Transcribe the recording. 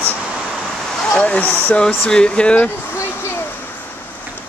That is so sweet, Kayla. That is wicked.